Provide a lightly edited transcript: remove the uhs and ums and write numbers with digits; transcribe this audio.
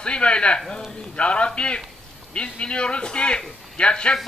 Nasip eyle. Ya Rabbi, biz biliyoruz ki gerçek